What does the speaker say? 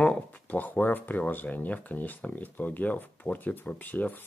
Плохое в приложение в конечном итоге портит вообще.